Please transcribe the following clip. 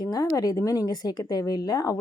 வேறு எதுவுமே நீங்கள் சேர்க்க தேவையில்லை.